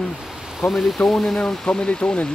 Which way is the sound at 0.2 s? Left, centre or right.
Centre.